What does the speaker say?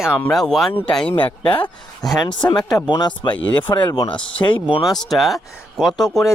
আমরা one time একটা handsome একটা বোনাস পাই, রেফারেল বোনাস। সেই বোনাসটা কত করে?